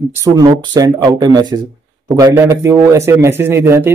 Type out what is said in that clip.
Should not send out a message. तो guideline रखती है वो ऐसे मैसेज नहीं देना चाहिए।